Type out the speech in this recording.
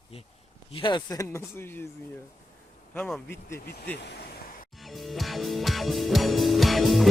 Ya sen nasıl bir şeysin ya? Tamam, bitti bitti.